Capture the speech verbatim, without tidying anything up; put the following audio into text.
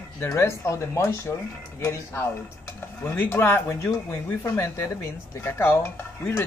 The rest of the moisture getting out. When we grind, when you when we fermented the beans, the cacao, we.